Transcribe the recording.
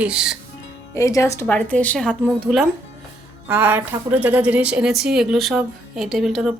এই জাস্ট বাড়িতে এসে হাত মুখ ধুলাম, আর ঠাকুরের যা যা জিনিস এনেছি এগুলো সব এই টেবিলটার।